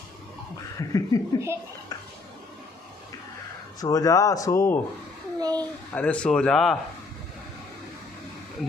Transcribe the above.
सो जा, सो। नहीं। अरे सो जा।